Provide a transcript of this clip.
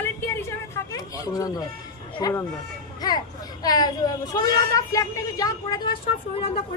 Volunteer হিসাবে থাকে। হ্যাঁ, সমীরন্দা ফ্ল্যাগটাকে যা করে দেওয়ার সব সমীরন্দা করে।